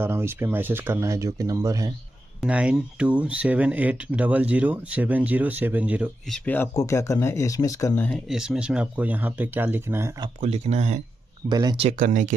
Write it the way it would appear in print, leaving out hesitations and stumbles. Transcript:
रहा हूँ, इस पर मैसेज करना है, जो कि नंबर है 9278007070। इस पर आपको क्या करना है, SMS करना है। SMS में आपको यहाँ पे क्या लिखना है, आपको लिखना है बैलेंस चेक करने के।